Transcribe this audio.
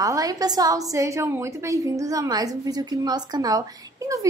Fala aí, pessoal, sejam muito bem-vindos a mais um vídeo aqui no nosso canal. E no vídeo